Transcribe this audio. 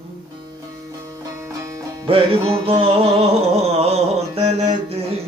Beni buradan deledi.